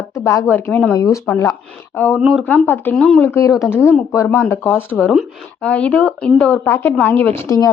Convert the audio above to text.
10 back வரைக்குமே நம்ம use பண்ணலாம். ஒரு 100 கிராம் பார்த்துட்டிங்கன்னா உங்களுக்கு 25லேருந்து 30 ரூபாய் அந்த காஸ்ட் வரும். இது இந்த ஒரு பேக்கெட் வாங்கி வச்சிட்டிங்க.